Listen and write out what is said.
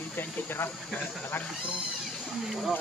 ចេញគេច្រោះកន្លងគ្រូ។